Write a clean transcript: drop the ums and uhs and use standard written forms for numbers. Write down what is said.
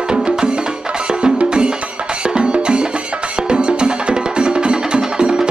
(no speech)